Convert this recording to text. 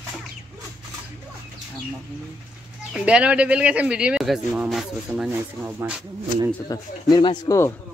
बिहानबाट बेलुकासम्म video. Guys, म मासु सामान आइसक्यो। अब मासु हुनुहुन्छ त मेरो मासुको।